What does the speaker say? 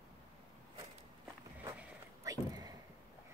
Wait.